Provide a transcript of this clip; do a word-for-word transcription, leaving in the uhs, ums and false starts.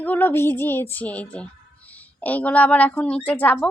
এগুলো ভিজিয়েছি, এই যে এইগুলো আবার এখন নিতে যাব।